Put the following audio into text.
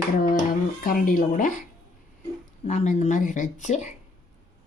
இருக்கிற கரண்டியில் கூட நாம் இந்த மாதிரி வச்சு.